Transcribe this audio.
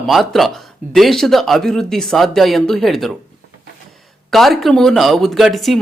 ಮಾತ್ರ ದೇಶದ ಅಭಿವೃದ್ಧಿ ಸಾಧ್ಯ ಎಂದು ಹೇಳಿದರು. ಕಾರ್ಯಕ್ರಮವನ್ನು ಉದ್ಘಾಟಿಸಿ.